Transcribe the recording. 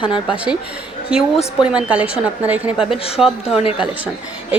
থানার পাশেই। হিউজ পরিমাণ কালেকশন আপনারা এখানে পাবেন, সব ধরনের কালেকশন।